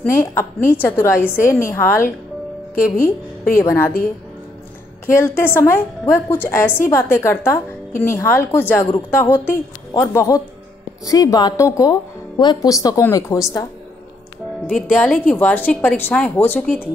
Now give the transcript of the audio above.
ने अपनी चतुराई से निहाल के भी प्रिय बना दिए। खेलते समय वह कुछ ऐसी बातें करता कि निहाल को जागरूकता होती और बहुत सी बातों को वह पुस्तकों में खोजता। विद्यालय की वार्षिक परीक्षाएं हो चुकी थीं।